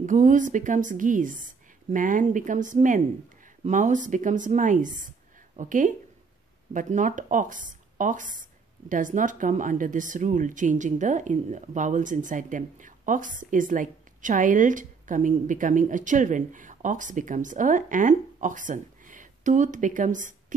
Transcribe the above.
Goose becomes geese. Man becomes men. Mouse becomes mice. Okay? But not ox. Ox does not come under this rule, changing the vowels inside them. Ox is like child becoming a children. Ox becomes an oxen. Tooth becomes.